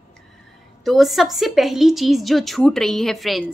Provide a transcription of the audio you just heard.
तो सबसे पहली चीज़ जो छूट रही है फ्रेंड्स,